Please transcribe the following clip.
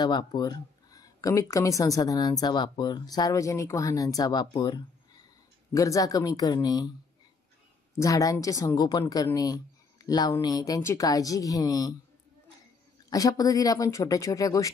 वापर, कमीत कमी संसाधनांचा वापर, सार्वजनिक वाहनांचा वापर, गरजा कमी करणे, झाडांचे संगोपन करणे, लावणे, त्यांची काळजी घेणे, अशा पद्धतीने आपण छोट्या छोट्या गोष्टी.